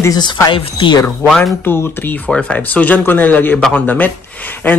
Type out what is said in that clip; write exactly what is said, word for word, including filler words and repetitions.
This is five tier. one, two, three, four, five. So, dyan ko nilagay iba kong damit. And